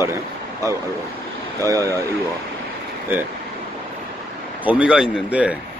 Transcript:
가네요. 아유, 아유, 야야야, 일로 와. 예. 거미가 있는데.